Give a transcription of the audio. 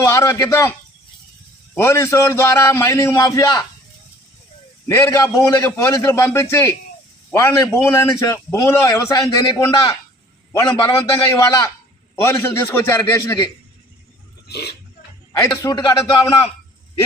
వారం క్రితం పోలీసు వాళ్ళ ద్వారా మైనింగ్ మాఫియా నేరుగా భూములకి పోలీసులు పంపించి వాళ్ళని భూములో వ్యవసాయం చేయకుండా వాళ్ళని బలవంతంగా ఇవాళ పోలీసులు తీసుకొచ్చారు స్టేషన్కి. అయితే సూటుగా అడుగుతా ఉన్నాం.